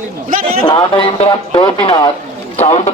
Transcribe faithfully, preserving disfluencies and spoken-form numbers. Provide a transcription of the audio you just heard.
Nagendran Gopinath Soundara.